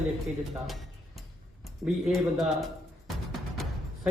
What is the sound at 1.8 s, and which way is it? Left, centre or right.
Speech, centre.